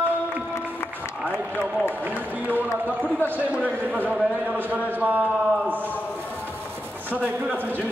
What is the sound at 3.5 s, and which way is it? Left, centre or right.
Speech, right.